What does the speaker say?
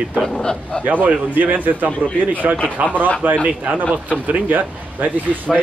Jawohl, und wir werden es jetzt dann probieren. Ich schalte die Kamera ab, weil ich möchte auch noch was zum Trinken, weil das ist schnell.